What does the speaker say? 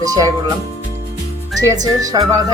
Share করলাম। ঠিক আছে, সবাই ভালো।